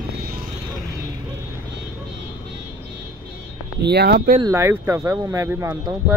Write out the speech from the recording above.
यहाँ पे life tough है, वो मैं भी मानता हूँ, पर।